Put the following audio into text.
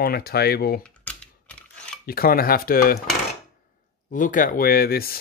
On a table, you kind of have to look at where this